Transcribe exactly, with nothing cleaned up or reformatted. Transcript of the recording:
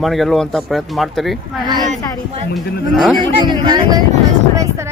ಗೆಲ್ಲುವಂಥ ಪ್ರಯತ್ನ ಮಾಡ್ತೀರಿ? ಮುಂದಿನ.